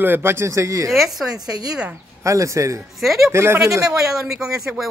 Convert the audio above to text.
Lo despacha enseguida. Eso, enseguida. Ah, ¿en serio? ¿Serio? Pues, ¿para qué me voy a dormir con ese huevo?